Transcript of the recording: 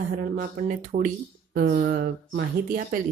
ઉદાહરણમાં આપણને થોડી માહિતી આપેલી.